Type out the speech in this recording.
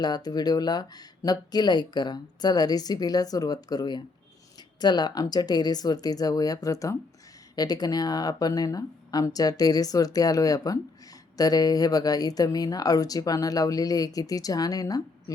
तर व्हिडिओला नक्की लाईक करा. चला रेसिपीला सुरुवात करूया. चला आमच्या टेरेसवरती जाऊया प्रथम. या ठिकाणी आपण आहे ना आमच्या टेरेसवरती आलो आहे आपण. तर हे बघा, इथं मी ना अळूची पानं लावलेली आहे. किती छान आहे ना.